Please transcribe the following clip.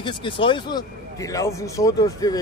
Gesäusel, die laufen so durch die